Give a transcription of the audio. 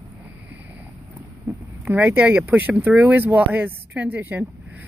And right there, you push him through his wall, his transition.